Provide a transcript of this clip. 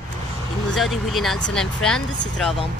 Il museo di Willie Nelson and Friends si trova un